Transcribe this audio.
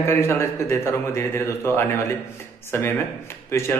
जानकारी इंशाल्लाह इस पर देता रहूँगा धीरे धीरे दोस्तों आने वाले समय में। तो इस चैनल।